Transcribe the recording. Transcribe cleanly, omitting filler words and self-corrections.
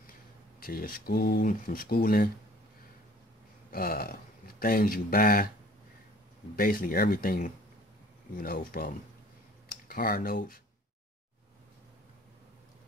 to your school, from schooling, things you buy, basically everything, from car notes.